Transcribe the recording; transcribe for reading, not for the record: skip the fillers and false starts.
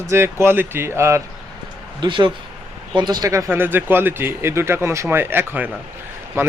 যে কোয়ালিটি আর 250 টাকার ফ্যানের যে কোয়ালিটি, এই দুটা কোনো সময় এক হয় না। মানে।